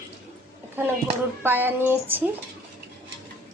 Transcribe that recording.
এখানে গরুর পায়া নিয়েছি।